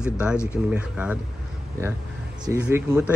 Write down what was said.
Novidade aqui no mercado, né? Vocês veem que muita